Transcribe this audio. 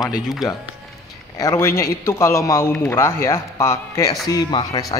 Ada juga. RW-nya itu kalau mau murah ya, pakai si Mahrez.